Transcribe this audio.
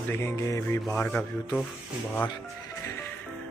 देखेंगे अभी बाहर का व्यू, तो बाहर।